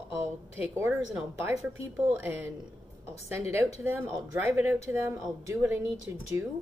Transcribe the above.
I'll take orders and I'll buy for people and I'll send it out to them. I'll drive it out to them. I'll do what I need to do.